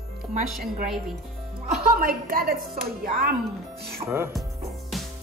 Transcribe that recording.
Mash and gravy. Oh my God, that's so yum. Huh?